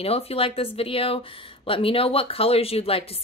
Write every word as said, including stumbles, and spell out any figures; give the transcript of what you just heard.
You know if you like this video. Let me know what colors you'd like to see.